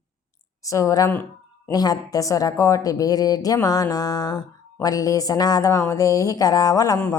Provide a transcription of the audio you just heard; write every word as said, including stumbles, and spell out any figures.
శూరం నిహత్య సురకోటిభిరీడ్యమానా వల్లీశనాథ మమ దేహి కరావలంబం.